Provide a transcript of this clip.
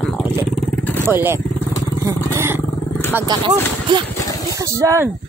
Ulit. Ulit. Magkakasama. Hala, Diyan!